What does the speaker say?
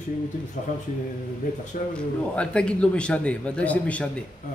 שהוא תלמיד חכם שבית עכשיו. לא, אל תגיד לא משנה, ודאי שזה משנה.